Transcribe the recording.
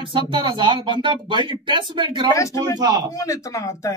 70,000 बंदा भाई, टेस्ट में ग्राउंड फुल था। कौन इतना आता है?